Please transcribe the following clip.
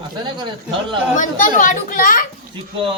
असं नाही करत, थर लावा. मंथन वाडूकला. चिकन.